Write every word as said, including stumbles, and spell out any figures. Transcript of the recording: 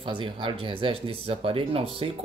Fazer hard reset nesses aparelhos, não sei.